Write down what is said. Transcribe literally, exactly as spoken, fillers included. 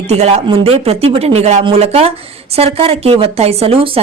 ಮುಂದೆ ಪ್ರತಿಭಟನೆಗಳ ಮೂಲಕ ಸರ್ಕಾರಕ್ಕೆ ಒತ್ತಾಯಿಸಲು.